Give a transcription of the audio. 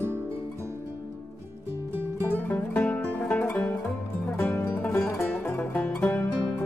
(no speech)